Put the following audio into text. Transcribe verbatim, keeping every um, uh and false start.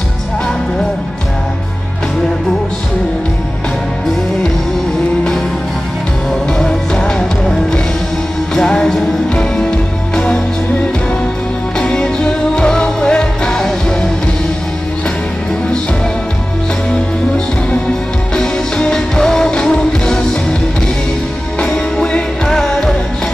他等待，也不是你的唯一。我在这里，带着你，很值得，一直我会爱着你，心不舍，心不舍，一切都不可思议，因为爱的。